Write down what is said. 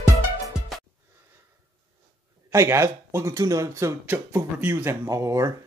Hey guys, welcome to another episode of Chuck Food Reviews and More.